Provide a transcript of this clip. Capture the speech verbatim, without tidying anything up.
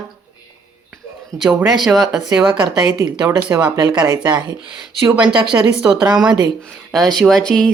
जेवढ्या सेवा सेवा करता येतील तेवढ्या सेवा आपल्याला करायच्या आहे. शिवपंचाक्षरी स्तोत्रामध्ये शिवाची.